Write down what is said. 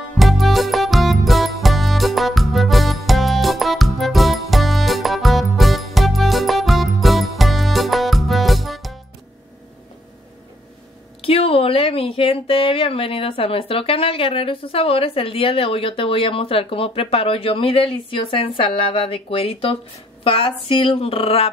¿Qué hubo, mi gente? Bienvenidos a nuestro canal Guerrero y sus Sabores. El día de hoy yo te voy a mostrar cómo preparo yo mi deliciosa ensalada de cueritos. Fácil, rápido.